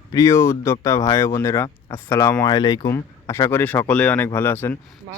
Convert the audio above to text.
প্রিয় উদ্যোক্তা ভাই বোনেরা, আসসালামু আলাইকুম। আশা করি সকলেই অনেক ভালো আছেন।